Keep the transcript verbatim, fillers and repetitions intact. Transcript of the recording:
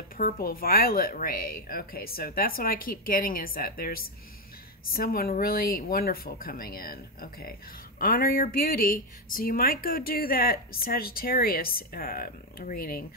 Purple violet ray. Okay, so that's what I keep getting, is that there's someone really wonderful coming in. Okay. Honor your beauty. So you might go do that Sagittarius um, reading.